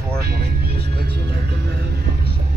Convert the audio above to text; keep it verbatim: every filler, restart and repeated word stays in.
Work on me.